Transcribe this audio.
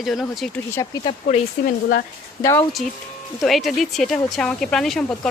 এই জন্য হচ্ছে একটু হিসাব কিতাব করে এই সিমেন্টগুলো দেওয়া উচিত। তো এটা দিচ্ছি, এটা হচ্ছে আমাকে প্রাণী সম্পদ।